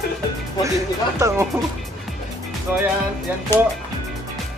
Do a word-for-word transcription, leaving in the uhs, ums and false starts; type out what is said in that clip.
So ayan, yan po.